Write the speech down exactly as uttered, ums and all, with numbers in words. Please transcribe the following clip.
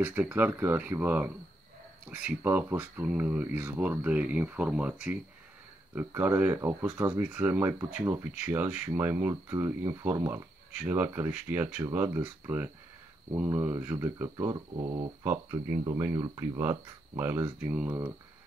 Este clar că arhiva S I P A a fost un izvor de informații care au fost transmise mai puțin oficial și mai mult informal. Cineva care știa ceva despre un judecător, o faptă din domeniul privat, mai ales din